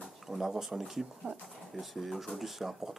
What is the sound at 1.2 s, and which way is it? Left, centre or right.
Speech, right.